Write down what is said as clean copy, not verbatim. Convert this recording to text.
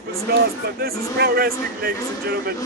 Superstars, but this is pro wrestling, ladies and gentlemen.